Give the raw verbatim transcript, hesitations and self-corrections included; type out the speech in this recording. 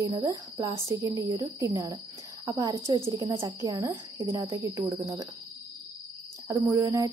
ചെയ്യുന്നത് പ്ലാസ്റ്റിക്കിന്റെ ഈ ഒരു ടിന്നാണ്. അപ്പോൾ അരച്ചു വെച്ചിരിക്കുന്ന ചക്കയാണ് ഇതിനകത്തേക്ക് ഇട്ട് കൊടുക്കുന്നത്. അത് മുഴുവനായിട്ട്.